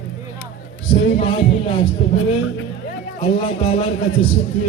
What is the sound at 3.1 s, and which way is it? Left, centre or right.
A man's voice, centre.